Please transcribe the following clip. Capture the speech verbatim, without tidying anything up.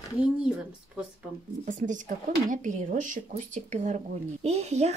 Ленивым способом. Посмотрите, какой у меня переросший кустик пеларгонии. И я